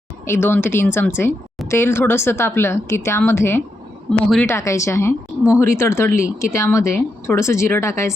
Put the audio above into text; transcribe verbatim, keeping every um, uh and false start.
एक दोन ते तीन चमचे. तेल थोडंसं तापलं की त्यामध्ये मोहरी टाकायची आहे. मोहरी तडतडली की त्यामध्ये थोडंसं जिरं टाकायचं.